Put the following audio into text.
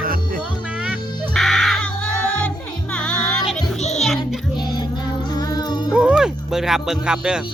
โอ้ย เบิ่งครับ เบิ่งครับเด้อ